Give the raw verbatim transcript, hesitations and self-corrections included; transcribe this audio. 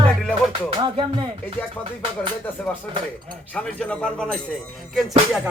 ঢিলে করতো। হ্যাঁ, কেমনে? এই যে এক পা দুই পা করে যাইতাছে বাসর করে, স্বামীর জন্য পান বানাইছে, কেনছে।